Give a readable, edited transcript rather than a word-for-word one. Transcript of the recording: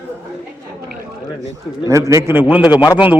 நேற்று நெக்கு உளுந்த மரத்தை வந்து.